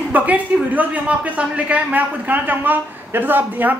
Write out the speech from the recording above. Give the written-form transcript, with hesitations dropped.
Buckets की videos भी हम आपके सामने लेके आए। मैं आपको दिखाना चाहूंगा, जैसे आप यहाँ।